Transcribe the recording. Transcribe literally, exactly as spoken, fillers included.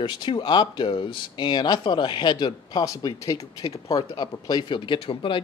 There's two optos, and I thought I had to possibly take, take apart the upper playfield to get to them, but I